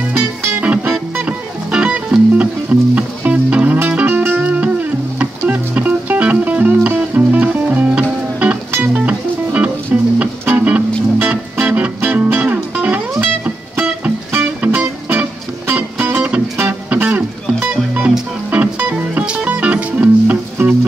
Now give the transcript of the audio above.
(no speech)